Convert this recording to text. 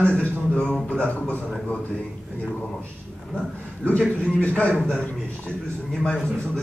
Zresztą do podatku płaconego od tej nieruchomości. Prawda? Ludzie, którzy nie mieszkają w danym mieście, którzy nie mają, są.